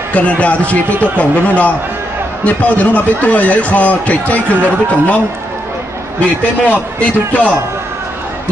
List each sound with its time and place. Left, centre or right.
0.1 s speech: left
6.7 s speech: left